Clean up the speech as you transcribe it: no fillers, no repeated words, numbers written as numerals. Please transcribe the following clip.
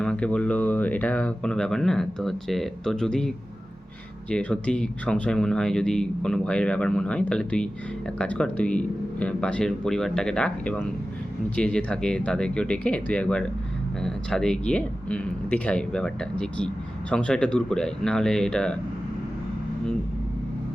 আমাকে বলল, এটা কোনো ব্যাপার না, তো হচ্ছে তোর যদি যে সত্যিই সংশয় মনে হয়, যদি কোনো ভয়ের ব্যাপার মনে হয়, তাহলে তুই এক কাজ কর, তুই পাশের পরিবারটাকে ডাক এবং নিচে যে থাকে তাদেরকেও ডেকে তুই একবার ছাদে গিয়ে দেখে আয় ব্যাপারটা যে কী, সংশয়টা দূর করে আয়, নাহলে এটা।